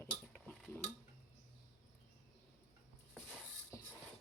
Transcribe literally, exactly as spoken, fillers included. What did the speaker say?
పెట్టుకుంటున్నాను.